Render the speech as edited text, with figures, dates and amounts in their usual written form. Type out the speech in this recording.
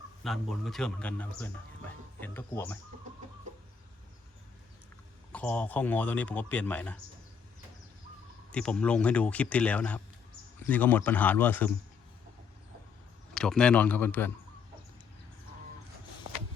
ด้านบนก็เชื่อมเหมือนกันนะเพื่อนนะเห็นไหมเห็นตะกั่วไหม คอข้องอตรงนี้ผมก็เปลี่ยนใหม่นะ ที่ผมลงให้ดูคลิปที่แล้วนะครับ นี่ก็หมดปัญหารั่วซึม จบแน่นอนครับเพื่อนๆ